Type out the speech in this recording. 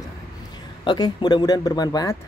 Oke, mudah-mudahan bermanfaat.